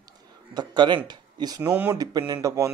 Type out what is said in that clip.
The current is no more dependent upon